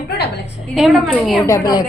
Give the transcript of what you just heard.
M to double. M to double.